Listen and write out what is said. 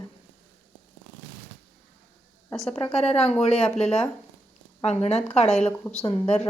अशा प्रकारे रांगोळी आपल्याला अंगणात काढायला खूप सुंदर.